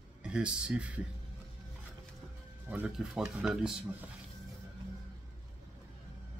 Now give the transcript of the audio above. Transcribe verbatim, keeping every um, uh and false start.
Recife. Olha que foto belíssima.